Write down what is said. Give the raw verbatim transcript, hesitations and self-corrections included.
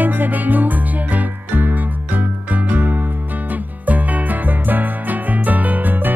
Di luce.